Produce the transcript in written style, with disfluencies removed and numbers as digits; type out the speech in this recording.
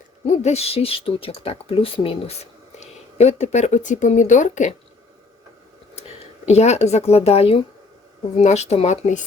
Ну, десь 6 штучок, так, плюс-мінус. І от тепер оці помідорки я закладаю в наш томатний.